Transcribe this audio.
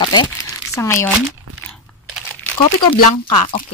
Kape sa ngayon. Kopiko Blanca. Okay.